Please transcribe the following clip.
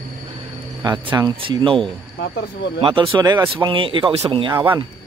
Kacang Cino. Matur suwun. Matur suwun ya, kok sewengi, kok wis sewengi awan.